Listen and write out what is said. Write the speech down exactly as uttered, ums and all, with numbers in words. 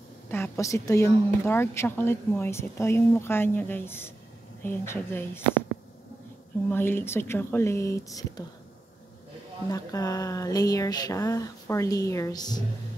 Tapos ito yung dark chocolate moist. Ito yung mukha niya, guys. Ayan siya, guys. Yung mahilig sa chocolates. Ito. Naka-layer siya. Four layers.